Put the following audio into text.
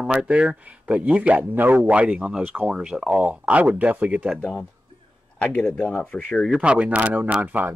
Right there, but you've got no whiting on those corners at all. I would definitely get that done. I'd get it done up for sure. You're probably 9095.